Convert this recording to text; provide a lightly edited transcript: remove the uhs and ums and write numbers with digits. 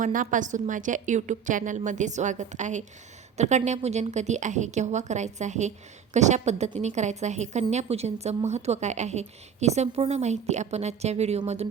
मनापासून माझ्या यूट्यूब चॅनलमध्ये स्वागत आहे. तर कन्यापूजन कधी आहे, केव्हा करायचं आहे, कशा पद्धतीने करायचं आहे, कन्यापूजनचं महत्त्व काय आहे, ही संपूर्ण माहिती आपण आजच्या व्हिडिओमधून.